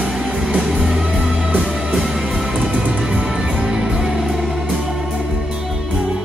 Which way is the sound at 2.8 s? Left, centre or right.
Right.